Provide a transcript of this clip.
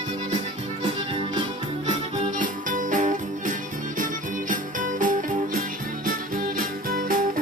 (no speech)